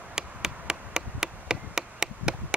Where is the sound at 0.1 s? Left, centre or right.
Centre.